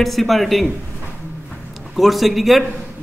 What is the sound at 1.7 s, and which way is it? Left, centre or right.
Speech, centre.